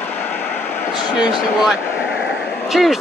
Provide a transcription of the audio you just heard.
It's Tuesday, white. Tuesday.